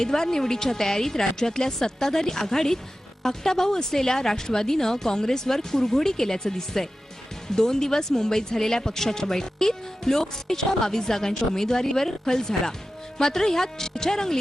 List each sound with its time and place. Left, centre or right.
0.0 s speech: centre